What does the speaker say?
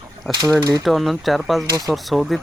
আসলে লিটন 4-5 বছর সৌদি।